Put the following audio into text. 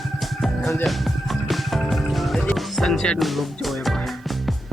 સમજ્યા? સનસેટનું લુક જો એકવાર.